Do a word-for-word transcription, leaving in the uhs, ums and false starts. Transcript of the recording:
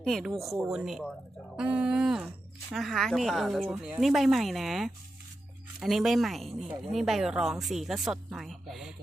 นี่ดูโคนเนี่ย อืมนะคะนี่ดูนี่ใบใหม่นะ อันนี้ใบใหม่นี่นี่ใบรองสีก็สดหน่อย